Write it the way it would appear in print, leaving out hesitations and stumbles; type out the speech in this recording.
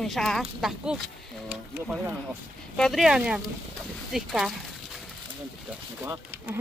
Xa'a ntaku. Cuadrilla ña ntsika.